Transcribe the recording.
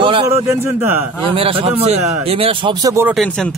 बड़ा टेंशन था। ये मेरा सबसे बड़ा टेंशन।